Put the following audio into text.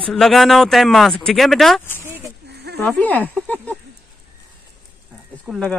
लगाना होता है मास्क, ठीक है बेटा? टॉफी है, इसको लगा।